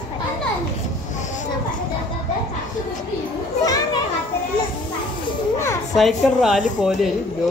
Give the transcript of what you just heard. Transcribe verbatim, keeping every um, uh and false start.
Cycle rally പോലെയൊരു.